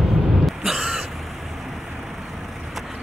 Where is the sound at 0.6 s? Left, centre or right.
Centre.